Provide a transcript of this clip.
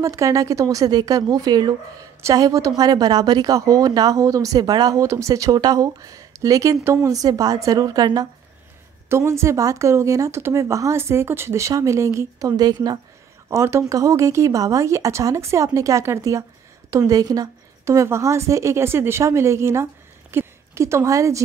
मत करना कि तुम उसे देखकर मुंह फेर लो, चाहे वो तुम्हारे बराबरी का हो ना हो, तुमसे बड़ा हो तुमसे छोटा हो, लेकिन तुम उनसे बात ज़रूर करना। तुम उनसे बात करोगे ना तो तुम्हें वहाँ से कुछ दिशा मिलेंगी, तुम देखना। और तुम कहोगे कि बाबा ये अचानक से आपने क्या कर दिया। तुम देखना तुम्हें वहाँ से एक ऐसी दिशा मिलेगी ना कि तुम्हारे।